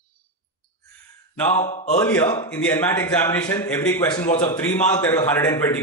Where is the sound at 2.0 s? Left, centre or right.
Centre.